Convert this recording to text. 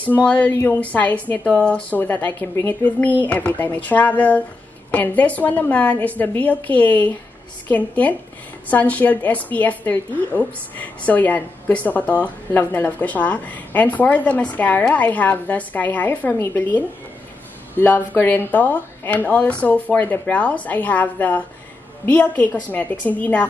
Small yung size nito so that I can bring it with me every time I travel. And this one naman is the BLK Skin Tint Sunshield SPF 30. Oops. So, yan. Gusto ko to. Love na love ko siya. And for the mascara, I have the Sky High from Maybelline. Love ko rin to. And also for the brows, I have the BLK Cosmetics. Hindi na